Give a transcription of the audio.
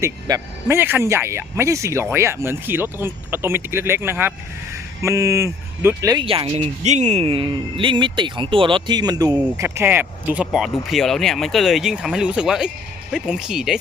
ติกแบบไม่ใช่คันใหญ่อะไม่ใช่ 400อะเหมือนขี่รถ automatic เล็ก ๆ นะครับ มันดูแล้วอีกอย่างหนึ่งยิ่งมิติของตัวรถที่มันดูแคบๆ ดูสปอร์ตดู pure แล้วเนี่ย มันก็เลยยิ่งทำให้รู้สึกว่าเอ้ยเฮ้ยผมขี่ได้